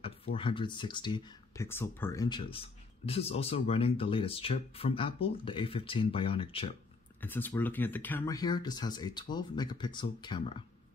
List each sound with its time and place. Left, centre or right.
0.0 s speech: centre
7.2 s speech: centre